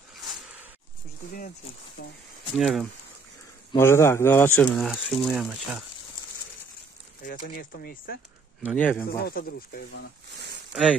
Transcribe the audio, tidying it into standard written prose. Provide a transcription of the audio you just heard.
Może tu więcej, co? Nie wiem. Może tak, zobaczymy, zaraz filmujemy ciach. A ja to nie jest to miejsce? No nie wiem. To znowu ta dróżka jebana. Ej.